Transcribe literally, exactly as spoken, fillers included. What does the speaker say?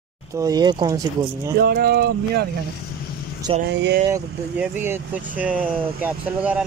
तो ये कौन सी गोलियाँ? यार अम्मी। चलें, ये ये भी कुछ कैप्सूल वगैरह।